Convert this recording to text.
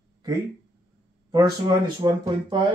Okay, first one is 1.5.